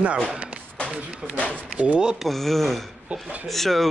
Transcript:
Nou. Hop. Zo.